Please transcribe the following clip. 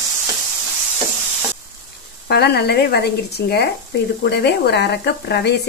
பழம் நல்லாவே வதங்கிருச்சுங்க. இப்போ இது கூடவே ஒரு அரை கப் ரவையை.